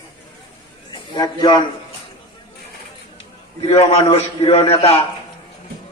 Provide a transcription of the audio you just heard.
একজন প্রিয় মানুষ, প্রিয় নেতা।